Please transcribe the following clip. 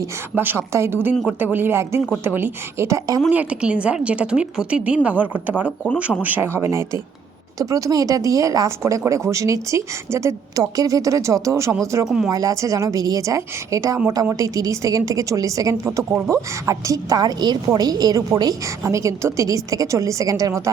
বা সপ্তাহে দুদিন করতে বলি বা একদিন করতে বলি, এটা এমনই একটা ক্লিনজার যেটা তুমি প্রতিদিন ব্যবহার করতে পারো, কোনো সমস্যাই হবে না এতে। তো প্রথমে এটা দিয়ে রাফ করে করে ঘষে নিচ্ছি, যাতে ত্বকের ভেতরে যত সমস্ত রকম ময়লা আছে যেন বেরিয়ে যায়। এটা মোটামুটি 30 সেকেন্ড থেকে 40 সেকেন্ড মতো করব। আর ঠিক তার এরপরেই এর উপরেই আমি কিন্তু 30 থেকে 40 সেকেন্ডের মতো।